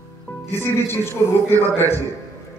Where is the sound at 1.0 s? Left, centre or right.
Left.